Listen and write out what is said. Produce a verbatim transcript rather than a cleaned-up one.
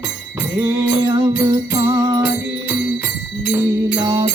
हे अवतारी लीला।